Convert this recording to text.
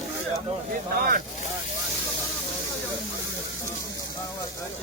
3.